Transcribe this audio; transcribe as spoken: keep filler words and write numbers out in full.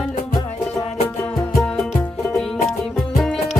ভালোবাসার দাম। এই জীবনে।